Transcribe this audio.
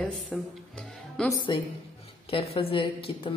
Essa. Não sei. Quero fazer aqui também.